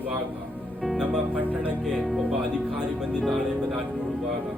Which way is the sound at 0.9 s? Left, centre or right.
Right.